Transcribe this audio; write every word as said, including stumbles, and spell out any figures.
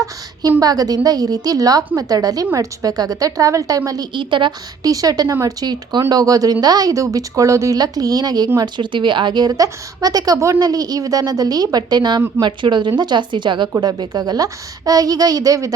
ಹಿಂಭಾಗದಿಂದ ಈ ರೀತಿ lock ಮೆಥಡಲ್ಲಿ ಮಡಚಬೇಕಾಗುತ್ತೆ. Travel ಟೈಮಲ್ಲಿ ಈ ಥರ ಟೀ ಶರ್ಟನ್ನು ಮಡಚಿ ಇಟ್ಕೊಂಡು ಹೋಗೋದ್ರಿಂದ ಇದು ಬಿಚ್ಕೊಳ್ಳೋದು ಇಲ್ಲ, ಕ್ಲೀನಾಗಿ ಹೇಗೆ ಮಡಚಿರ್ತೀವಿ ಹಾಗೇ ಇರುತ್ತೆ. ಮತ್ತು ಕಬೋರ್ಡ್ನಲ್ಲಿ ಈ ವಿಧಾನದಲ್ಲಿ ಬಟ್ಟೆನ ಮಡಚಿಡೋದ್ರಿಂದ ಜಾಸ್ತಿ ಜಾಗ ಕೂಡ ಬೇಕಾಗಲ್ಲ. ಈಗ ಇದೇ ವಿಧಾನ.